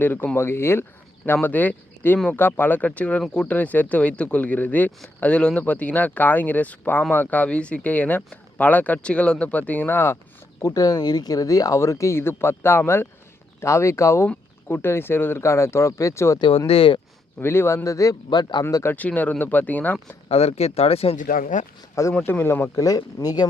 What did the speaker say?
இருக்கும் வகையில் நமது திமுக பல கட்சிகளுடன் கூட்டணி சேர்த்து வைத்துக் கொள்கிறது. அதில் வந்து பார்த்திங்கன்னா காங்கிரஸ், பாமக, விசிகே என பல கட்சிகள் வந்து பார்த்திங்கன்னா கூட்டணி இருக்கிறது. அவருக்கு இது பத்தாமல் தவெகவும் கூட்டணி சேர்வதற்கான பேச்சுவார்த்தை வந்து வெளிவந்தது. பட் அந்த கட்சியினர் வந்து பார்த்திங்கன்னா அதற்கு தடை செஞ்சுட்டாங்க. அது மட்டும் இல்லை மக்களே, மிக.